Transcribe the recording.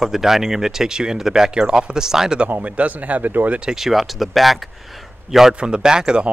Of the dining room that takes you into the backyard off of the side of the home. It doesn't have a door that takes you out to the back yard from the back of the home.